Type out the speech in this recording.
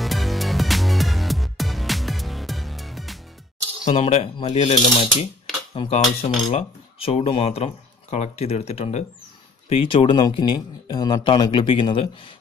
അപ്പോൾ നമ്മുടെ മല്ലിയിലെല്ലാം മാറ്റി നമുക്ക് ആവശ്യമുള്ള ചുവട് മാത്രം കളക്ട് ചെയ്തെടുത്തിട്ടുണ്ട്. അപ്പോൾ ഈ ചുവട് നമുക്കിനി നട്ടാണ് കിളിപ്പിക്കുന്നത്.